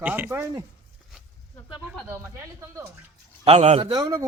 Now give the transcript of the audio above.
કામ કઈ નહીં. હાલ હાલ. જાવ ને.